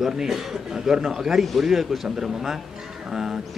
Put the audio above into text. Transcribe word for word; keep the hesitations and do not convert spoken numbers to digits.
गर्ने गर्न अगाडि बढिरहेको सन्दर्भमा।